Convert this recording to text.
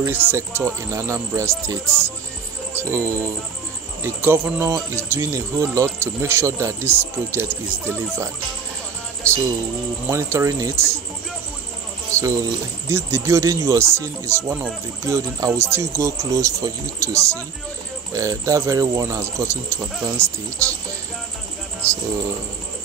Sector in Anambra State. So the governor is doing a whole lot to make sure that this project is delivered. So monitoring it. So the building you are seeing is one of the building. I will still go close for you to see. That very one has gotten to advanced stage. So.